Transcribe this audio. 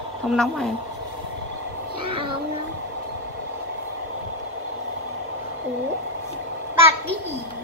Không nóng à em? Sao không nóng? Ủa? Ba cái gì?